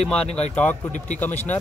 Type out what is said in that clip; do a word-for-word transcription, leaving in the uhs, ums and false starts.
Morning I talked to Deputy Commissioner.